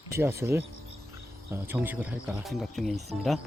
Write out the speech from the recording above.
씨앗을 정식을 할까 생각 중에 있습니다.